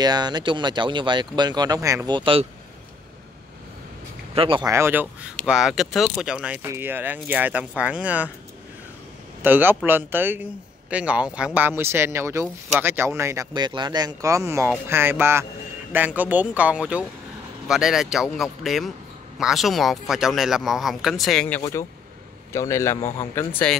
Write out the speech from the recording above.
Nói chung là chậu như vậy bên con đóng hàng là vô tư, rất là khỏe cô chú. Và kích thước của chậu này thì đang dài tầm khoảng từ gốc lên tới cái ngọn khoảng 30 cm nha cô chú. Và cái chậu này đặc biệt là đang có 1, 2, 3, đang có 4 con cô chú. Và đây là chậu ngọc điểm mã số 1 và chậu này là màu hồng cánh sen nha cô chú. Chậu này là màu hồng cánh sen.